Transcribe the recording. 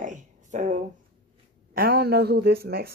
Okay, so I don't know who this Mexican.